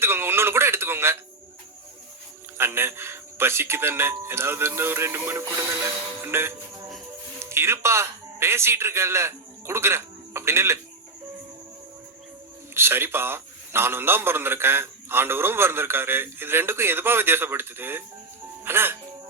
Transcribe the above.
எடுத்துக்கோங்க, இன்னொன்னு கூட எடுத்துக்கோங்க. அண்ணே பசிக்குது அண்ணே, ஏதாவது இருந்தா ஒரு 2-3 கொடுங்க அண்ணே. அண்ணே. இருப்பா, பேசிட்டு இருக்கேன்ல, குடுக்குறேன். அப்படின்னு இல்ல. சரிப்பா, நானும் தான் பிறந்திருக்கேன், ஆண்டவரும் பிறந்திருக்காரு. இது ரெண்டுக்கும் எதுப்பா வித்தியாசப்படுத்துது? அண்ணா.